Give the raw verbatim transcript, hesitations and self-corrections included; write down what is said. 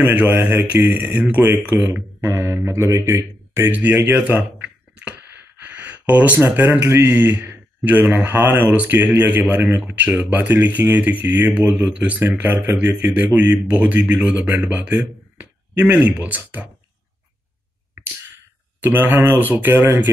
में जो आया है कि इनको एक आ, मतलब एक, एक पेज दिया गया था और उसमें अपेरेंटली जो इमरान खान है और उसकी अहलिया के बारे में कुछ बातें लिखी गई थी कि ये बोल दो, तो इसने इनकार कर दिया कि देखो ये बहुत ही below the belt बात है, ये मैं नहीं बोल सकता। तो मेरा ख्याल में उसको कह रहे हैं कि।